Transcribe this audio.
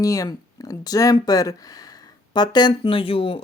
Джемпер патентною.